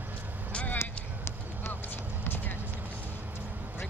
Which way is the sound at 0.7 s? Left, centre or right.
Left.